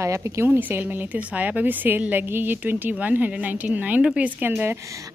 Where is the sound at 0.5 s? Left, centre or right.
Right.